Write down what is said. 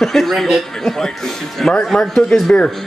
He rimmed it. Mark took his beer.